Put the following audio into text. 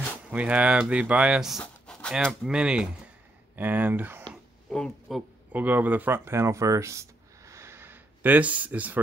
We have the BiasAmp Mini, and we'll go over the front panel first. This is for